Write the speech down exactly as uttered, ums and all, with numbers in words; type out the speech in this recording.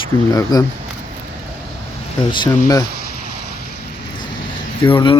Günlerden Perşembe. Gördüğünüz